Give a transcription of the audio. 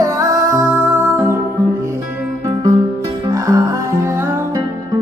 Love you. I love.